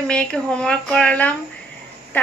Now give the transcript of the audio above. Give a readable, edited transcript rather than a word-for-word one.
মেয়েকে হোমওয়ার্ক করালাম।